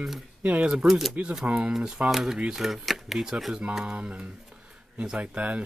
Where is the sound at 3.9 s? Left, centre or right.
Right.